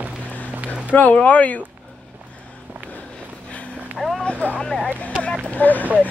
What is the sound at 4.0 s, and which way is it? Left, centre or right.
Boat, centre.